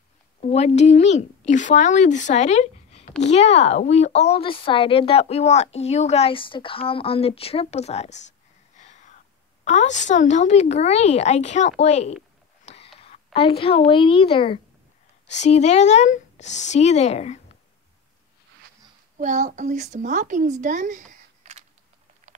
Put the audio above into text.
What do you mean? You finally decided? Yeah, we all decided that we want you guys to come on the trip with us. Awesome, that'll be great. I can't wait. I can't wait either. See you there then? See you there. Well, at least the mopping's done.